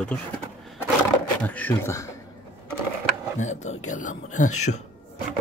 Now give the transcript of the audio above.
Bak şurada. Nerede o, gel lan buraya. Heh, şu.